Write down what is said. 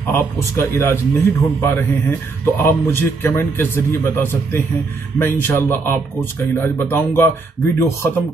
आप उसका इलाज नहीं ढूंढ पा रहे हैं तो आप मुझे कमेंट के ज़रिए बता सकते हैं, मैं इंशाअल्लाह आपको उसका इलाज बताऊंगा। वीडियो ख़त्म।